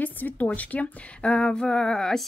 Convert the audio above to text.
Есть цветочки в